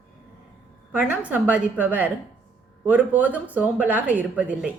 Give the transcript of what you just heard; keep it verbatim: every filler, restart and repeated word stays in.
பணம் சம்பாதிப்பவர் ஒருபோதும் சோம்பலாக இருப்பதில்லை.